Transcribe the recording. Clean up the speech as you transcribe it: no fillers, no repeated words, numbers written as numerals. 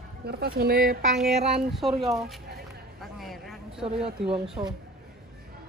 Ngertos ngene Pangeran Surya. Pangeran Surya Diwangsa.